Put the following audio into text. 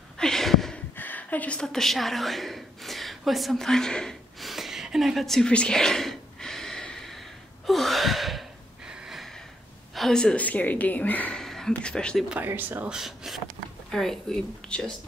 I just thought the shadow was something, and I got super scared. Oh, this is a scary game, especially by yourself. All right, we just